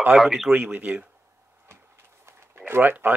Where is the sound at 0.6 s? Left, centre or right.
Right.